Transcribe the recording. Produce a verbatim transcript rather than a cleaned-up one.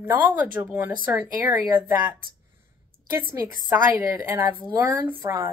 Knowledgeable in a certain area that gets me excited and I've learned from.